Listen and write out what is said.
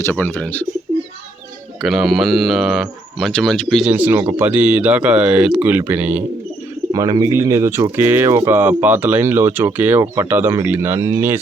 చెప్పండి ఫ్రెండ్స్. ఇక్కడ మన మంచి మంచి పీజన్స్ని ఒక 10 దాకా ఎత్తుకు వెళ్ళిపోయినాయి. మనకు మిగిలినది వచ్చి ఒకే ఒక పాత లైన్లో వచ్చి ఒకే ఒక పట్టాదా మిగిలింది. అన్నీ.